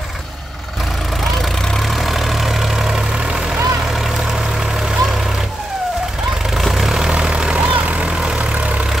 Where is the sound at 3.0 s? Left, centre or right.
Right.